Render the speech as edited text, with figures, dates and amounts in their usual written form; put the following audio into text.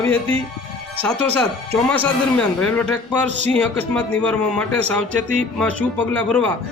આવી હતી. સાથોસાથ ચોમાસા દરમિયાન રેલવે ટ્રેક પર સિંહ અકસ્માત નિવારવા માટે સાવચેતીમાં શું પગલાં ભરવા.